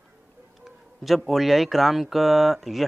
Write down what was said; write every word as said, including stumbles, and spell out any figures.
जब औलियाए कराम का यह।